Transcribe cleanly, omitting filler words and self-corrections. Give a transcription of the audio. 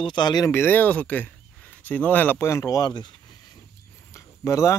Gusta salir en videos o qué. Si no, se la pueden robar, dice. ¿Verdad?